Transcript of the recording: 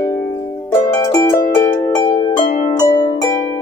(no speech)